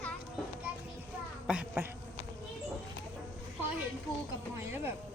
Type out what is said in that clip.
ไปไป พอเห็นปูกับหอยแล้วแบบ